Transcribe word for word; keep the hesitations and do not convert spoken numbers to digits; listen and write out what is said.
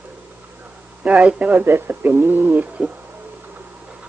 Ah, esse negócio dessa peninha, esse.